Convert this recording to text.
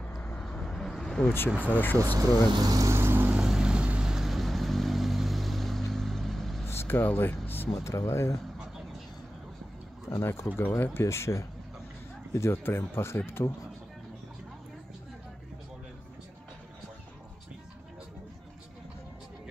Очень хорошо встроена в скалы смотровая. Она круговая, пешая. Идет прямо по хребту.